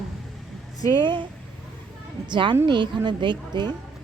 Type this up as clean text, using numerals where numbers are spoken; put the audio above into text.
যে যাননি এখানে দেখতে।